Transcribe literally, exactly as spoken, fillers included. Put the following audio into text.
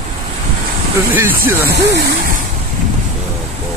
Женщина.